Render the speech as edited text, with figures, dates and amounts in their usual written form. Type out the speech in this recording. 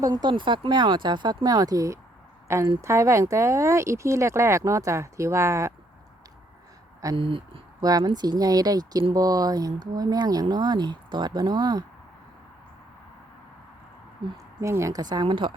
เบิ่งต้นฟักแม้วจ้ะ ฟักแม้วที่ อันถ่ายไว้ตั้งแต่ EP แรกๆ เนาะจ้ะ ที่ว่า อันว่ามันสิใหญ่ได้กินบ่หยัง โอ้ย แมงหยังน้อนี่ ตอดบ่น้อ แมงหยังกะซ่างมันเถาะ